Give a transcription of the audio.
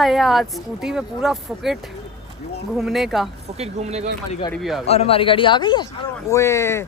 आया आज स्कूटी में पूरा फुकेट घूमने का। फुकेट घूमने का। हमारी गाड़ी भी आ गई। और हमारी गाड़ी आ गई है। ओए।